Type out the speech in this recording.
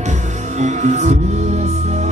Mungkin.